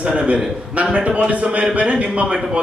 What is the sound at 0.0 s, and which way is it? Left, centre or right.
A man's voice, right.